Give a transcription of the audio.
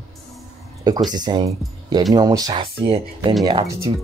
Ɛkɔsi sɛn, yɛne wɔn hyɛ aseɛ ɛne attitude.